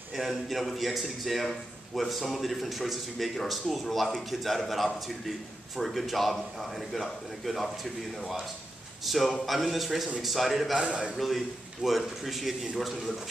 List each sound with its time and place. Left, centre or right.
0.1 s speech: centre
10.8 s a man's voice: right
11.1 s speech: centre